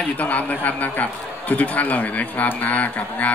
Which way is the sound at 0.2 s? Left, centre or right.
Left.